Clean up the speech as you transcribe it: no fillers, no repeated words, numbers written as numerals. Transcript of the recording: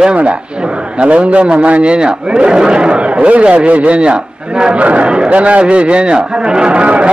င်းမလား။နှလုံးသွင်းမမှန်ခြင်းကြောင့် အဝိဇ္ဇာဖြစ်ခြင်းကြောင့် တဏှာဖြစ်ခြင်းကြောင့်။